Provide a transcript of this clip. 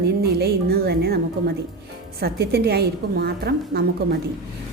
നിന്നില ഇന്ന് തന്നെ നമുക്ക് മതി. സത്യത്തിന്റെ ആ ഇരിപ്പ് മാത്രം നമുക്ക് മതി.